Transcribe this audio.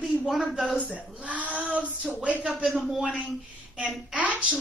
Be one of those that loves to wake up in the morning and actually